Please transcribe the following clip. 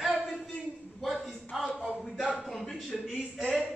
Everything what is out of without conviction is a